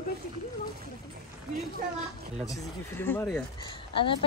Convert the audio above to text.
Çizgi film var ya. Ana.